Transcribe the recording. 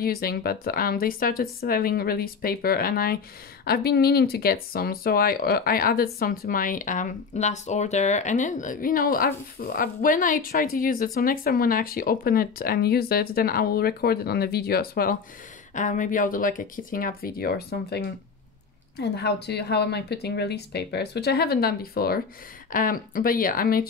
Using, but they started selling release paper, and I've been meaning to get some, so I added some to my last order, and then, you know, when I try to use it, so next time when I actually open it and use it, then I will record it on the video as well. Maybe I'll do like a kitting up video or something, and how am I putting release papers, which I haven't done before. But yeah, I may